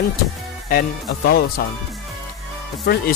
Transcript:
and a vowel sound. The first is